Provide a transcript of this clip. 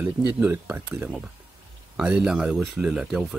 Letinye tinto letibhacile ngoba ngalelanga lekwehlulela tiyawuvela.